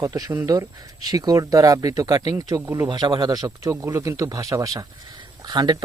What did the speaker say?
কত সুন্দর শিকড় দ্বারা আবৃত কাটিং, চোখগুলো ভাসা ভাসা দর্শক, চোখগুলো কিন্তু ভাসা ভাসা। 100।